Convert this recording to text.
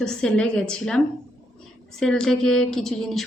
তো সেলে গেছিলাম, সেল থেকে কিছু জিনিস।